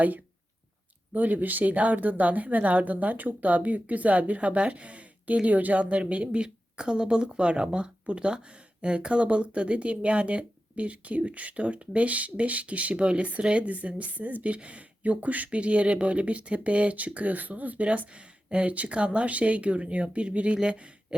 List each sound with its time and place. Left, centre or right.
1.1 s a woman's voice: right